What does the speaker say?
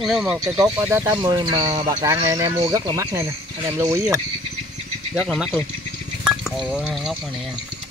Nếu mà cây cốt ở 80 mà bạc đạn này anh em mua rất là mắc nha nè, anh em lưu ý rồi, rất là mắc luôn. Ôi ngốc mà nè.